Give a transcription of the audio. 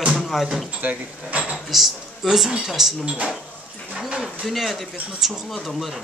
Vətən aydın. Dəqiqdir. Özün təslim ol. Bunu dünya ədəbiyyatında çoxlu adamlar.